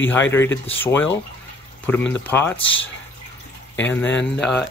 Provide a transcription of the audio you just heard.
Rehydrated the soil, put them in the pots, and then